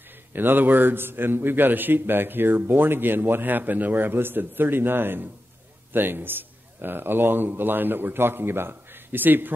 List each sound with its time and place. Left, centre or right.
0.3 s a man's voice: right